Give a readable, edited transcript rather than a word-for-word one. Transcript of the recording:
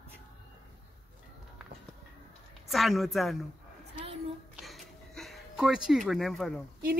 Tsano tsano. Tsano. Ko chiiko nhai mufana wangu? Ini.